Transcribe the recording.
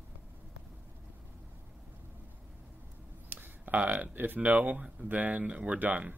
If no, then we're done.